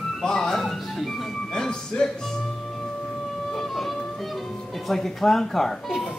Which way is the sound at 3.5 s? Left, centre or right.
Centre.